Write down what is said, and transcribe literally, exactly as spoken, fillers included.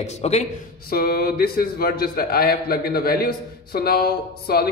Okay, so this is what just I have plugged in the values. So now solving.